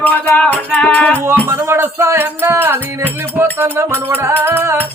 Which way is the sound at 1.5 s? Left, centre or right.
Right.